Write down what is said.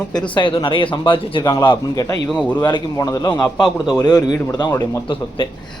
பெருசாக ஏதோ நிறைய சம்பாதிச்சு வச்சிருக்காங்களா அப்படின்னு கேட்டால் இவங்க ஒரு வேலைக்கும் போனதில்லை. அவங்க அப்பா கொடுத்த ஒரே ஒரு வீடு மட்டும் தான் அவங்களுடைய மொத்த சொத்தே.